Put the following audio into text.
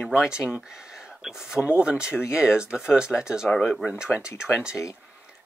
Writing for more than 2 years. The first letters I wrote were in 2020.